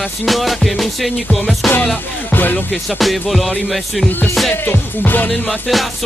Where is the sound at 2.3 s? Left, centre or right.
Left.